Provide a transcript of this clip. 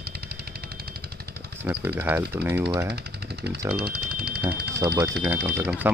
इसमें कोई घायल तो नहीं हुआ है, लेकिन चलो ठीक है, सब बच गए कम से कम।